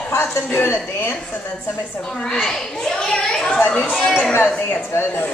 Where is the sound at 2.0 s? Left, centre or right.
Centre.